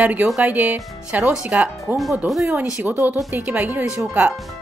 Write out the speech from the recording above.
ある業界で、社労士が今後どのように仕事を取っていけばいいのでしょうか。